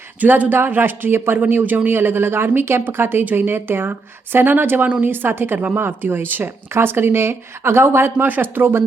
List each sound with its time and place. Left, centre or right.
0.2 s speech: right
5.1 s speech: right
8.3 s speech: right